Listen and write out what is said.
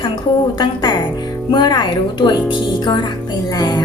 ทั้งคู่ตั้งแต่เมื่อไหร่รู้ตัวอีกทีก็รักไปแล้ว